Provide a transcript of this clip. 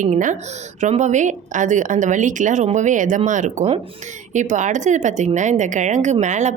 ரொம்பவே அது அந்த வலிக்கெலாம் ரொம்பவே இதமாக இருக்கும். இப்போ அடுத்தது பார்த்திங்கன்னா இந்த கிழங்கு மேலே.